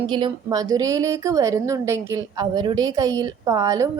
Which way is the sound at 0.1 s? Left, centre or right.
Centre.